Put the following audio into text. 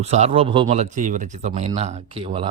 సార్వభౌములచే విరచితమైన కేవల.